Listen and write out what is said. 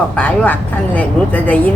ขายวัดท่านเลยรู้แต่ได้ยิน